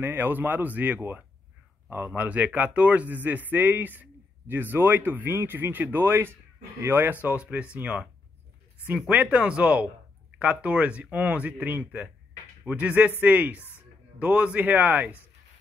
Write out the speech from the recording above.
Né? É os Maruzego, ó. Ó, os Maruzego 14, 16, 18, 20, 22. E olha só os precinhos, ó. 50 anzol, 14, 11, 30. O 16, 12 reais.